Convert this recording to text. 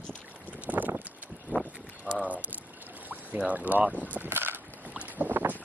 Here a lot.